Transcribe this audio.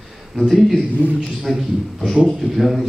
На третьей сгнили чесноки, пошел стеклянный.